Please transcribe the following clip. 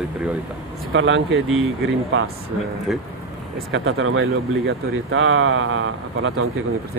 Priorità. Si parla anche di Green Pass. Sì. È scattata ormai l'obbligatorietà, ha parlato anche con il Presidente.